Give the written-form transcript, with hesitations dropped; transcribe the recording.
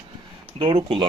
Doğru kullan.